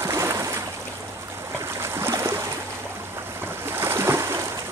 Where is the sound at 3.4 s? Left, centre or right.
Right.